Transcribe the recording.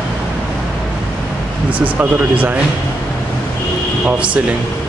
This is other design of ceiling.